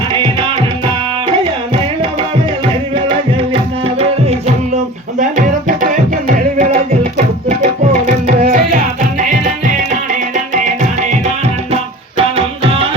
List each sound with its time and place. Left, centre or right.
3.8 s music: right
7.4 s tabla: right